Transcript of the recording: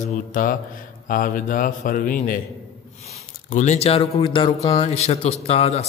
بوتا عابدہ پروین ءِ۔ گلیں چاروک و گوشداروکاں، اش ات استاد۔